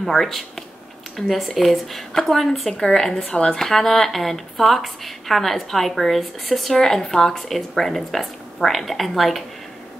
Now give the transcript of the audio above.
March. And this is Hook, Line, and Sinker, and this follows Hannah and Fox. Hannah is Piper's sister, and Fox is Brandon's best friend. And like,